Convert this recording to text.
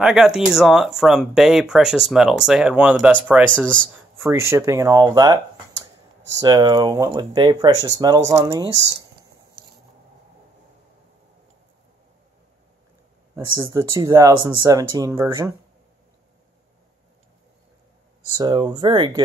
I got these from Bay Precious Metals. They had one of the best prices, free shipping and all of that. So went with Bay Precious Metals on these. This is the 2017 version. So very good.